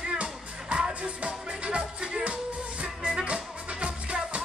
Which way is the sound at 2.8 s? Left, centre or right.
Right.